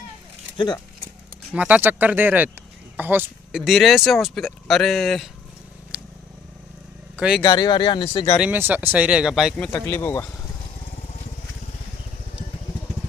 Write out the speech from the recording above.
माथा चक्कर दे रहे, धीरे से हॉस्पिटल। अरे, कहीं गाड़ी वाड़ी आने से गाड़ी में सही रहेगा, बाइक में तकलीफ होगा।